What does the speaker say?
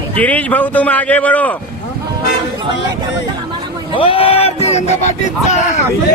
गिरीश भाऊ, तुम आगे बढ़ो. भारतीय जनता पार्टीचा.